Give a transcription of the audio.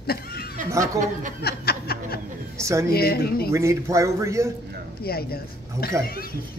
Michael, son, we need to pray over you? No. Yeah, he does. Okay.